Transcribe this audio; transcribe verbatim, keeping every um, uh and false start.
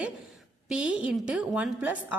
P into one plus.